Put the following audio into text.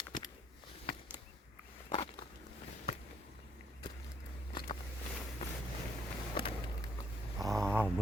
아,